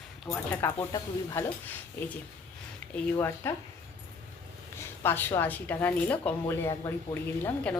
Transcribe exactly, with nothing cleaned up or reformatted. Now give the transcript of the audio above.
ওয়ারটা কাপড়টা খুবই ভালো। এই যে এই ওয়ারটা পাঁচশো আশি টাকা নিল, কম্বলে একবারই পরিয়ে দিলাম কেন।